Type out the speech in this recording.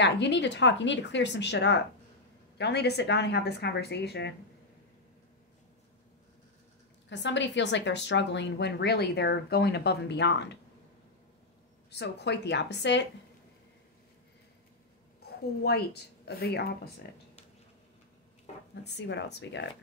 You need to talk. You need to clear some shit up. Y'all need to sit down and have this conversation. Because somebody feels like they're struggling when really they're going above and beyond. So quite the opposite. Quite the opposite. Let's see what else we get.